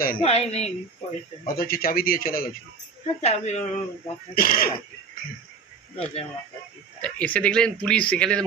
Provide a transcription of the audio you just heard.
দেয়নি? হয়নি পয়সা। অথচ চাবি দিয়ে চলে গেছিল। হ্যাঁ, চাবি ওর মাথায় থাকে, দরজার মাথায়। তা এসে দেখলেন পুলিশ এখানে।